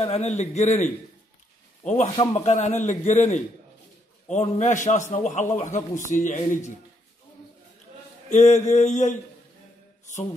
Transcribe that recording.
Aanan la garanayn oo wax ka maqan aanan la garanayn, oon meeshaasna wax alla wax ka quseeyey ayna jirin, eedeeyey.